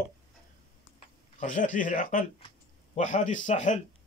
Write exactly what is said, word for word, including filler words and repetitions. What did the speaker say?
خرجات ليه العقل وحادي الساحل.